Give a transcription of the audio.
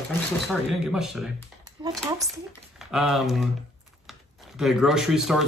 I'm so sorry, you didn't get much today. I got chapstick. The grocery stores.